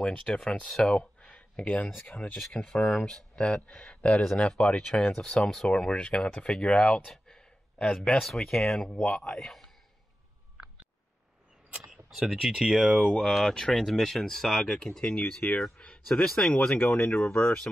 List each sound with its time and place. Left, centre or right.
0.0 s speech: centre
0.8 s a sound: centre
1.6 s speech: left
2.4 s speech: centre
4.8 s speech: centre
7.1 s a sound: centre
7.8 s speech: left; by 9.7 s centre
11.9 s speech: centre
13.1 s speech: centre
15.4 s speech: left
15.8 s a sound: centre
16.3 s speech: centre
16.7 s speech: left